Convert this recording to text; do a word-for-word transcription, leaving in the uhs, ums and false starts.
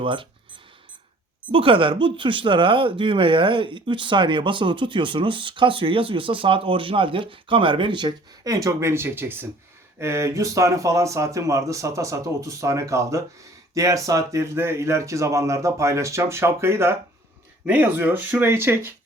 Var. Bu kadar. Bu tuşlara, düğmeye üç saniye basılı tutuyorsunuz. Casio yazıyorsa saat orijinaldir. Kamera beni çek. En çok beni çekeceksin. Ee, yüz tane falan saatim vardı. Sata sata otuz tane kaldı. Diğer saatleri de ileriki zamanlarda paylaşacağım. Şapkayı da ne yazıyor? Şurayı çek.